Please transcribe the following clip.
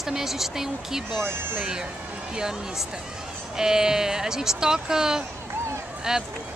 Também a gente tem um keyboard player, um pianista. A gente toca.